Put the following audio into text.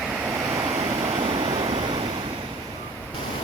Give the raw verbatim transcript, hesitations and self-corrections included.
(no speech)